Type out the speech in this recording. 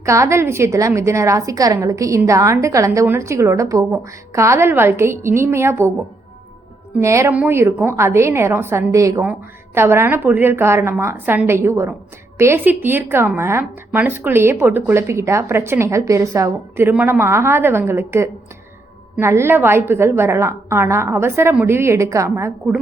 காதல் விஷயத்தில் மிதுன ராசிக்காரங்களுக்கு இந்த ஆண்டு கலந்த உணர்ச்சிகளோட போகும். காதல் வாழ்க்கை இனிமையாக போகும். நேரமும் இருக்கும். அதே நேரம் சந்தேகம், தவறான புரிதல் காரணமாக சண்டையும் வரும். பேசி தீர்க்காம மனசுக்குள்ளேயே போட்டு குழப்பிக்கிட்டா பிரச்சனைகள் பெருசாகும். திருமணம் ஆகாதவங்களுக்கு நல்ல வாய்ப்புகள் வரலாம். ஆனால் அவசர முடிவு எடுக்காம குடும்ப.